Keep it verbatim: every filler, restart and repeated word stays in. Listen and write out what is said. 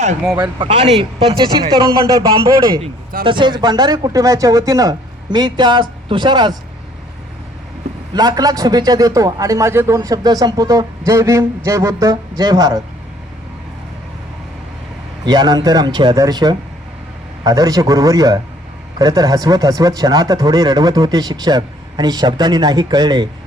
Mobile आणि पंचशील तरुण मंडळ बांबोडे तसेच भंडारे कुटुंबाच्या वतीनं मी त्या तुषारास लाख लाख शुभेच्छा देतो आणि माझे दोन शब्द संपवतो. जय भीम, जय बुद्ध, जय भारत. यानंतर आमचे आदर्श आदर्श गुरुवर्य, खरं तर हसवत हसवत क्षणात थोडे रडवत होते शिक्षक आणि शब्दांनी नाही कळले.